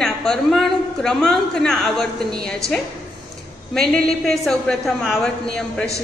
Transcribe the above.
પરમાણુ ક્રમાંકના આવર્તનીય છે. મેન્ડેલિફે સૌપ્રથમ આવર્ત નિયમ પ્રસિદ્ધ.